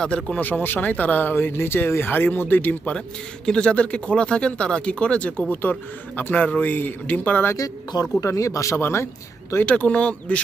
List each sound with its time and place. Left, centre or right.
0.0 s speech: centre
0.4 s speech: left
1.3 s speech: left
3.4 s speech: centre
5.5 s speech: left
7.5 s speech: left
8.7 s speech: left
9.7 s speech: left